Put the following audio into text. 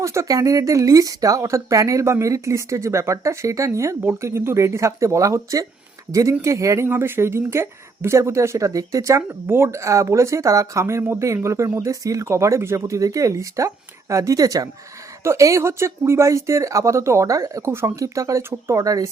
সমস্ত ক্যান্ডিডেটদের লিস্টটা, অর্থাৎ প্যানেল বা মেরিট লিস্টের যে ব্যাপারটা, সেটা নিয়ে বোর্ডকে কিন্তু রেডি থাকতে বলা হচ্ছে। যেদিনকে হিয়ারিং হবে সেই দিনকে বিচারপতিরা সেটা দেখতে চান। বোর্ড বলেছে তারা খামের মধ্যে, এনভেলপের মধ্যে সিল্ড কভারে বিচারপতিদেরকে এই লিস্টটা দিতে চান। তো এই হচ্ছে 20-22-দের আপাতত অর্ডার, খুব সংক্ষিপ্ত আকারে ছোট্ট অর্ডার।